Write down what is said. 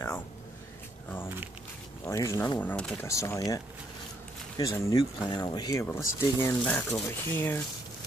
Now, oh, here's another one I don't think I saw yet. Here's a new plant over here, but let's dig in back over here.